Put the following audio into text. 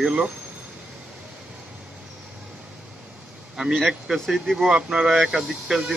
গেল। আমি এক পেজেই দিব, আপনারা একাধিক পেজ।